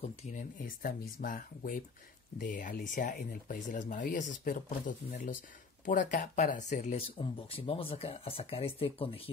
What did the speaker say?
Contienen esta misma wave de Alicia en el País de las Maravillas. Espero pronto tenerlos por acá para hacerles un unboxing. Vamos a sacar este conejito.